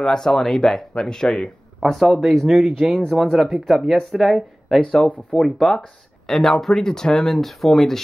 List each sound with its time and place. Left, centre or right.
0.0 s speech: centre
1.8 s speech: centre
4.8 s speech: centre